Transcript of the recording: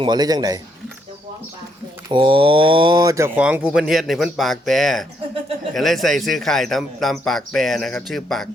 บ่เลยจังได เจ้าของปากแปร โอ้เจ้าของผู้เพิ่นเฮ็ดนี่เพิ่นปากแปร ก็เลยใส่ชื่อค่ายตามปากแปรนะครับ ชื่อปาก